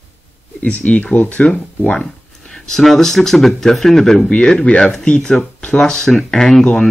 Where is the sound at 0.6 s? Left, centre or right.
Left.